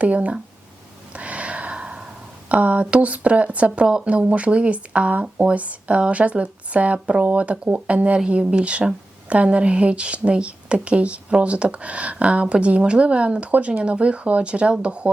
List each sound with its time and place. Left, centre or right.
0.0 s speech: right
1.1 s gasp: right
2.5 s speech: right
3.8 s speech: centre
4.1 s a woman's voice: right